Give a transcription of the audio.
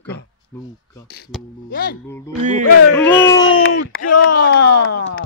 Luka, Luka, Luka!